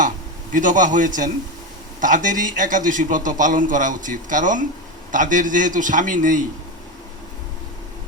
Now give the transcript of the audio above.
বিধবা হয়েছেন, তাদেরই একাদশী ব্রত পালন করা উচিত, কারণ তাদের যেহেতু স্বামী নেই।